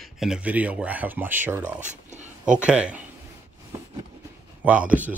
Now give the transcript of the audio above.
In a video where I have my shirt off. Okay. Wow, this is